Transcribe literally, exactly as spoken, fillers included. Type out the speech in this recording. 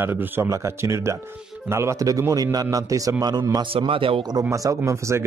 እርሱ አምላካችን ይርዳል። ምናልባት ደግሞ እኔና እናንተ የሰማነውን ማሰማት ያወቅነውን ማሳወቅ መንፈሳዊ